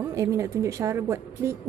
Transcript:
Amy nak tunjuk cara buat pleat.